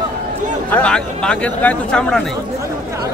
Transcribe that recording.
বাঘের গায়ে তো চামড়া নেই।